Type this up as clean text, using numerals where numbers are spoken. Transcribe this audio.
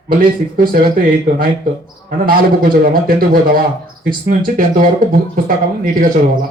మళ్ళీ 6th, 7th, 8th, 9th అంటే 4 బుక్కులు చదవాలి. 10th పోతావా, 6th నుంచి 10th వరకు పుస్తకాలను నీట్గా చదవాలా.